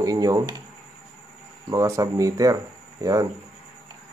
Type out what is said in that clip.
Inyong mga submeter. Yan.